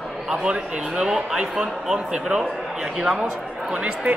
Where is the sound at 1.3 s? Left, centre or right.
Centre.